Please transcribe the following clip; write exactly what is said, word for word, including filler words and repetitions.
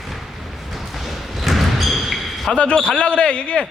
받아줘, 달라 그래, 얘기해.